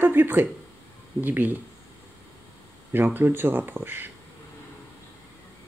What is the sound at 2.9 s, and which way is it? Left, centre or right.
Speech, right.